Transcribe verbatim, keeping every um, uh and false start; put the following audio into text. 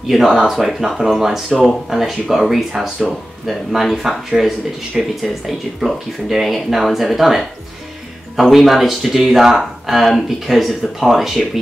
You're not allowed to open up an online store unless you've got a retail store. The manufacturers, the distributors, they just block you from doing it. No one's ever done it. And we managed to do that um, because of the partnership we